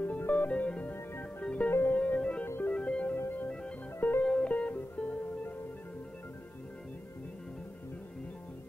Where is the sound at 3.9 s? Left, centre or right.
Left.